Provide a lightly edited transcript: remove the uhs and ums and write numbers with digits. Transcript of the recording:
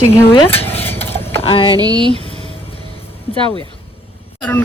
घेऊया आणि जाऊया. करून.